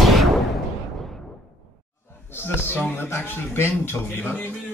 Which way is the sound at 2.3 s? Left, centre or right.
Left.